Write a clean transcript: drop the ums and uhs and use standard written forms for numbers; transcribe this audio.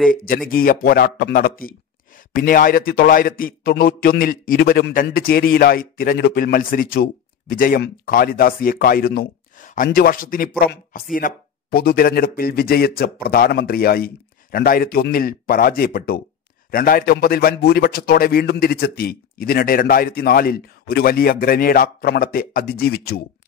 ജനകീയ പോരാട്ടം നടത്തി. പിന്നെ 1991 ഇരുവരും രണ്ട് ചേരിയിലായി തിരഞ്ഞെടുപ്പിൽ മത്സരിച്ചു. വിജയം ഖാലിദ സിയക്കായിരുന്നു. 5 വർഷത്തിനിപ്പുറം ഹസീന പൊതു തിരഞ്ഞെടുപ്പിൽ വിജയിച്ച് പ്രധാനമന്ത്രിയായി. 2001 പരാജയപ്പെട്ടു. 2009 വൻ ഭൂരിപക്ഷത്തോടെ വീണ്ടും തിരിച്ചെത്തി. ഇതിനിടെ 2004 ഒരു വലിയ ഗ്രനേഡ് ആക്രമണത്തെ അതിജീവിച്ചു.